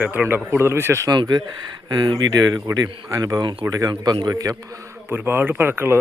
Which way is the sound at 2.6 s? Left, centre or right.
Right.